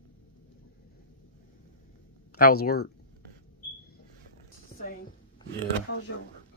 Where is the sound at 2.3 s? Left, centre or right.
Left.